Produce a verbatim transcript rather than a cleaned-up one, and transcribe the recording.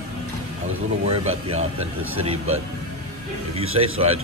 I was a little worried about the authenticity, but if you say so, I